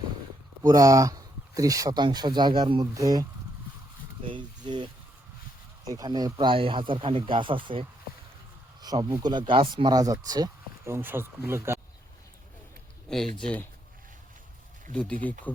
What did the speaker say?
পুরা 30% জায়গার মধ্যে এই যে এখানে প্রায় হাজার খানিক গাছ আছে, সবগুলা গাছ মারা যাচ্ছে এবং সবগুলো গাছ এই যে দুদিকে খুব।